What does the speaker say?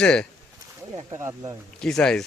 ওই একটা কাতলা। কি সাইজ?